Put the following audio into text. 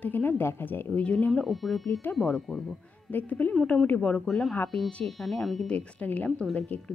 থেকে না দেখা যায়, ওই জন্যে আমরা উপরের প্লিটটা বড় করব। দেখতে পেলে মোটামুটি বড় করলাম, হাফ ইঞ্চি এখানে আমি কিন্তু এক্সট্রা নিলাম, তোমাদেরকে একটু।